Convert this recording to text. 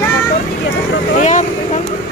Iya, Bang.